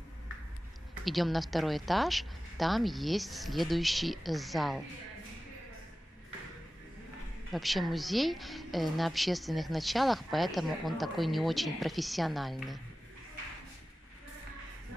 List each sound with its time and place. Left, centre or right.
1.0 s a woman's voice: centre
7.5 s a woman's voice: centre